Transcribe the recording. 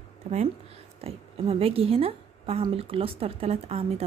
تمام. طيب لما باجي هنا بعمل cluster 3 أعمدة.